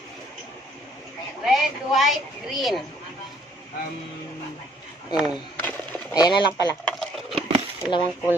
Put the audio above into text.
Red, white, green. Ayan na lang pala. Dalawang kulay.